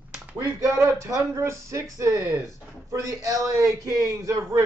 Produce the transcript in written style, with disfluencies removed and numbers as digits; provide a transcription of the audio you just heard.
We've got a Tundra Sixes for the LA Kings of Rick.